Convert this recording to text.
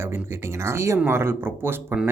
அப்படின்னு கேட்டிங்கன்னா, CMRL propose பண்ண